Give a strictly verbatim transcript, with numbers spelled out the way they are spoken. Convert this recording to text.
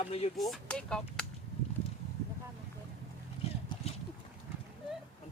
Ikaw.